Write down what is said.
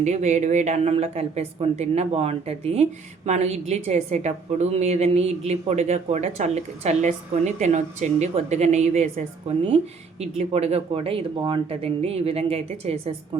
వేడి వేడి అన్నంలో కలిపేసుకొని తిన్నా బాగుంటుంది. మనం ఇడ్లీ చేసేటప్పుడు మీదని ఇడ్లీ పొడిగా కూడా చల్లేసుకొని తినొచ్చండి. కొద్దిగా నెయ్యి వేసేసుకొని ఇడ్లీ పొడిగా కూడా ఇది బాగుంటుందండి. ఈ విధంగా అయితే చేసేసుకుంటాం.